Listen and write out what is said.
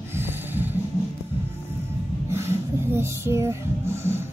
This year.